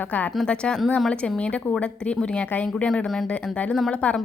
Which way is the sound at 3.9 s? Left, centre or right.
Left.